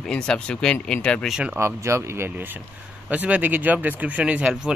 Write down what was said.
In subsequent interpretation of job evaluation. उसके बाद देखिए, job description is helpful.